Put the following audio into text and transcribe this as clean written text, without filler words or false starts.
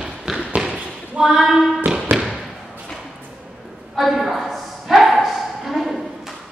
1. Open your eyes. Perfect. Come in.